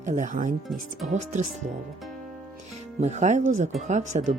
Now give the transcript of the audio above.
Елегантність, гостре слово. Михайло закохався до